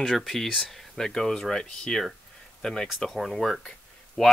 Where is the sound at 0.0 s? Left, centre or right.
Centre.